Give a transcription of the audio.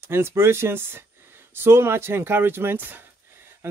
Inspirations, so much encouragement, and